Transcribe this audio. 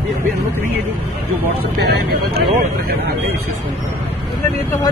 ये अभी अनुमति नहीं है, जो व्हाट्सएप पे आया है मेरे पास जो पत्र है वहाँ पे इसे। मतलब ये तो।